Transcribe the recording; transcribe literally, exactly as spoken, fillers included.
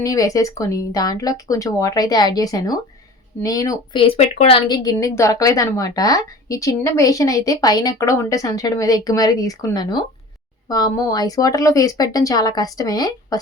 వేసేసుకొని దాంట్లోకి కొంచెం వాటర్ అయితే యాడ్ చేశాను. నేను ఫేస్ పెట్టుకోవడానికి గిన్నెకి దొరకలేదనమాట. ఈ చిన్న బేషన్ అయితే పైన ఎక్కడో ఉంటే సన్షేడ్ మీద ఎక్కి మరీ తీసుకున్నాను. వామ్మో, ఐస్ వాటర్లో ఫేస్ పెట్టడం చాలా కష్టమే.